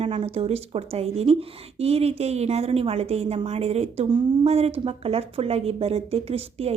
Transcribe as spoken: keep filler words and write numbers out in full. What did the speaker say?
ನಾನು ತೋರಿಸ್ಕೊಡ್ತಾ ಇದ್ದೀನಿ. ಈ ರೀತಿ ಏನಾದರೂ ನೀವು ಅಳತೆಯಿಂದ ಮಾಡಿದರೆ ತುಂಬ ಅಂದರೆ ತುಂಬ ಕಲರ್ಫುಲ್ಲಾಗಿ ಬರುತ್ತೆ, ಕ್ರಿಸ್ಪಿಯಾಗಿ.